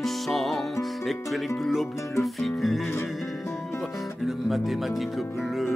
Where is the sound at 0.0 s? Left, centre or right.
Centre.